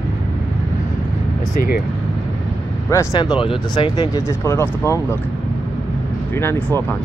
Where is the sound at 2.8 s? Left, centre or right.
Centre.